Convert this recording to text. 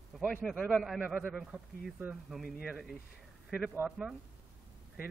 Bevor ich mir selber einen Eimer Wasser über den Kopf gieße, nominiere ich Philipp Ortmann,